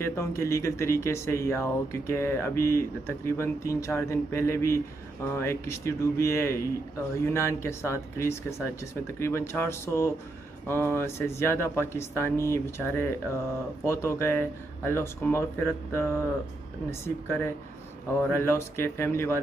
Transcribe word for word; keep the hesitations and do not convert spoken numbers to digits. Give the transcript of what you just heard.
कहता हूँ कि लीगल तरीके से ही आओ, क्योंकि अभी तकरीबन तीन चार दिन पहले भी एक किश्ती डूबी है यूनान के साथ, ग्रीस के साथ, जिसमें तकरीबन चार सौ से ज़्यादा पाकिस्तानी बेचारे फ़ौत हो गए। अल्लाह उसको मग़फ़िरत नसीब करे और अल्लाह उसके फैमिली वालों।